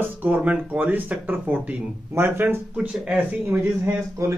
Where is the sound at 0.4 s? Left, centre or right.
Right.